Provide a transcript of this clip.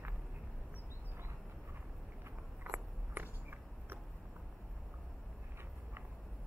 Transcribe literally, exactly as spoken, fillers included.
(no speech)